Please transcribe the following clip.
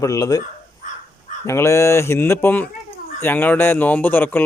ഉള്ളത്. ഞങ്ങൾ ഇന്നിപ്പം ഞങ്ങളുടെ നോമ്പ് തുറക്കുള്ള.